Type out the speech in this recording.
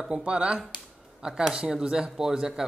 Comparar a caixinha dos AirPods e a